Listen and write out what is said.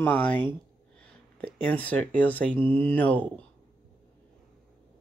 Mind, the answer is a no.